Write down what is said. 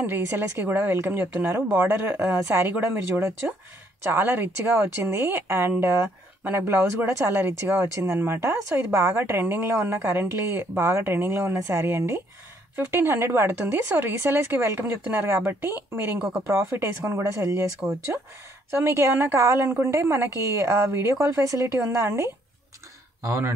And రీసెలర్స్కి కూడా welcome చెప్తున్నారు. Border sari కూడా మీరు చూడొచ్చు, చాలా రిచ్గా వచ్చింది. అండ్ మన బ్లౌజ్ కూడా చాలా రిచ్గా వచ్చిందనమాట. సో ఇది బాగా ట్రెండింగ్లో ఉన్న, కరెంట్లీ బాగా ట్రెండింగ్లో ఉన్న శారీ అండి. 1500 పడుతుంది. సో రీసెలర్స్కి welcome చెప్తున్నారు కాబట్టి మీరు ఇంకొక ప్రాఫిట్ వేసుకొని కూడా సెల్ చేసుకోవచ్చు. సో మీకు ఏమన్నా కావాలనుకుంటే మనకి video call facility ఉందా అండి? అవునండి.